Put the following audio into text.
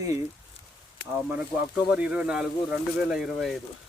మనకు అక్టోబర్ 24, 2025.